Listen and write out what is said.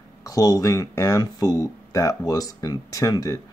clothing, and food that was intended